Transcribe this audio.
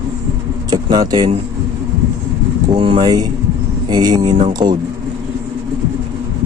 Check natin kung may hihingi ng code.